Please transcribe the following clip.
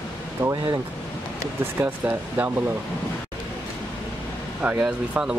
Go ahead and discuss that down below. Alright guys, we found the